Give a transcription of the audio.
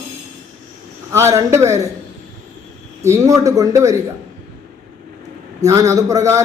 ആ രണ്ടുപേരെ ഇങ്ങോട്ട് കൊണ്ടുവരിക. ഞാൻ അത് പ്രകാരം.